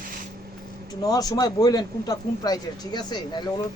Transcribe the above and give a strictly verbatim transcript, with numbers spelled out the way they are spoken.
একটু নেওয়ার সময় বললেন কোনটা কোন প্রাইজের, ঠিক আছে? নাহলে।